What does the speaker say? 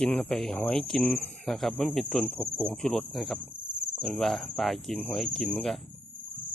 กินไปหอยกินนะครับ มันเป็นต้นผงชูรสนะครับเพิ่นว่าปลากินหอยกินมันก็